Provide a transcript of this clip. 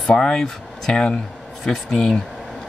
5, 10, 15,